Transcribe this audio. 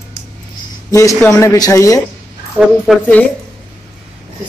ये इस पे हमने बिछाई है और ऊपर से।